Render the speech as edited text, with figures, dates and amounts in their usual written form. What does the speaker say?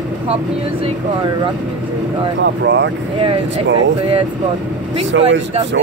Pop music or rock music or pop rock? Yeah, it's exactly. Both. Yeah, it's both. Pink Floyd.